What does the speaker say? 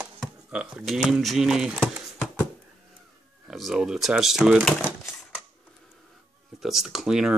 Game Genie. Has Zelda attached to it. I think that's the cleaner.